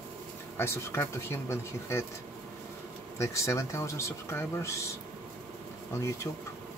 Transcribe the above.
I subscribed to him when he had like 7,000 subscribers on YouTube.